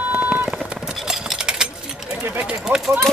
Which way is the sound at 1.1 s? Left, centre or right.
Centre.